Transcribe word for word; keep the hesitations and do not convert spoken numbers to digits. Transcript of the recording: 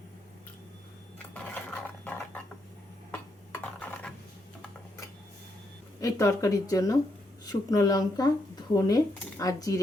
এই তরকারির জন্য শুকনো লঙ্কা, ধনে আর জিরে।